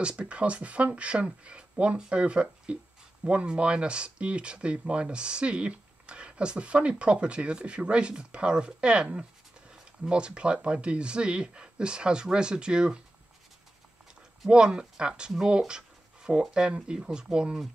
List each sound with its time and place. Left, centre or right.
0.0 s speech: right
14.5 s speech: right